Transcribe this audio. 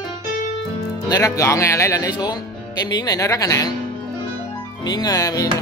Nó rất gọn nha, lấy lên lấy xuống. Cái miếng này nó rất là nặng. Miếng.